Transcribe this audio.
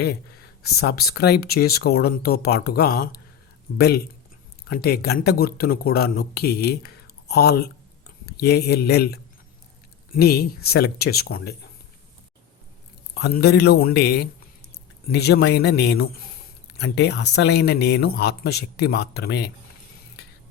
Subscribe చేసుకోవడంతో పాటుగా bell అంటే గంట గుర్తును కూడా నొక్కి ఆల్ ALL ని సెలెక్ట్ చేసుకోండి. అందరిలో ఉండే నిజమైన నేను అంటే అసలైన నేను ఆత్మశక్తి మాత్రమే.